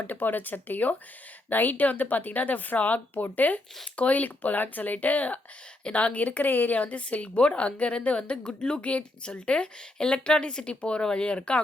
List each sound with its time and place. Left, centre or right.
0.1 s a woman's voice: left